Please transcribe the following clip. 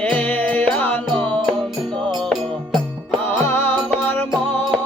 আনন্দ আমার।